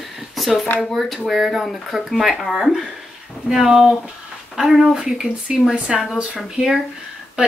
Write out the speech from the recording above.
So if I were to wear it on the crook of my arm, now I don't know if you can see my sandals from here, but